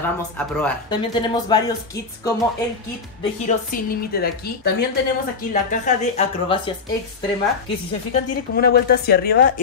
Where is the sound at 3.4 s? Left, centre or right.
Left.